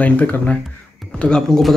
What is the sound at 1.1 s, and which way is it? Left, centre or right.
Speech, centre.